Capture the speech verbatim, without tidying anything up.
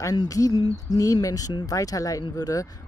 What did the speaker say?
Einen lieben Nähmenschen weiterleiten würde.